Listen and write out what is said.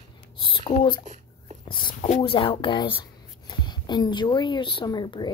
School's out, guys. Enjoy your summer break.